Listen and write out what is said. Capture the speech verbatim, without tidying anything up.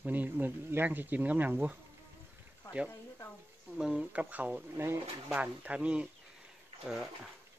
มื้อนี้มื้อแรงที่กินกับหยังบุ เดี๋ยว มึงกับเขาวในบ้านถ้ามี เอ่อ